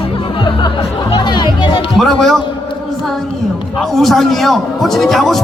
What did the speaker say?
뭐라고요? 우상이요. 아, 우상이요? 코치님께 하고 싶.